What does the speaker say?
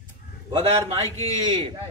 Godavari మాయికి.